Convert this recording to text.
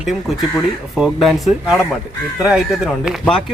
Kuchipudi, folk dance, നാടൻ പാട്ട്, ഇത്ര ഐറ്റത്തിനുണ്ട്. ബാക്കി.